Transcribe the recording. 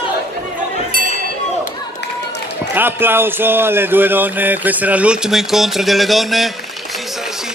Applauso alle due donne, questo era l'ultimo incontro delle donne.